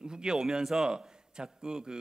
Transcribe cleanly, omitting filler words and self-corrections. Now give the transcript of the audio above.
후기에 오면서 자꾸 그